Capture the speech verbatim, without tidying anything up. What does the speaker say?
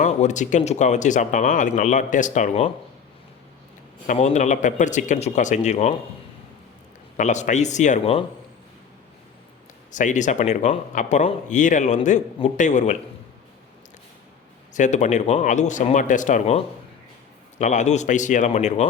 ஒரு சிக்கன் சுக்கா வச்சு சாப்பிட்டா தான் அதுக்கு நல்லா டேஸ்ட்டாக இருக்கும். நம்ம வந்து நல்லா பெப்பர் சிக்கன் சுக்கா செஞ்சுருக்கோம். நல்லா ஸ்பைஸியாக இருக்கும். சைடிஷாக பண்ணியிருக்கோம். அப்புறம் ஈரல் வந்து முட்டை வறுவல் சேர்த்து பண்ணியிருக்கோம். அதுவும் செம்ம டேஸ்ட்டாக இருக்கும். நல்லா அதுவும் ஸ்பைஸியாக தான் பண்ணியிருக்கோம்.